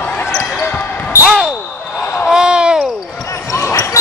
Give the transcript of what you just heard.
Oh! Oh!